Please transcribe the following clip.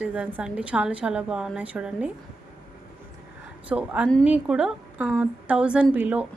Designs అండి, చాలా చాలా బాగున్నాయి చూడండి. సో అన్నీ కూడా 1000 బిలో.